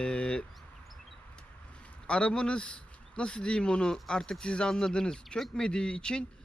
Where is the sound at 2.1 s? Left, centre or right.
Left.